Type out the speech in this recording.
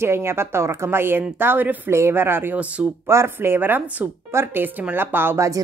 കഴിഞ്ഞപ്പോൾ തുറക്കുമ്പോൾ എന്താ ഒരു ഫ്ലേവർ അറിയോ, സൂപ്പർ ഫ്ലേവറും സൂപ്പർ ടേസ്റ്റുമുള്ള പാവ് ഭാജി.